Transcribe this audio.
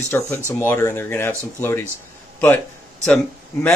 You start putting some water in there, you're going to have some floaties. But to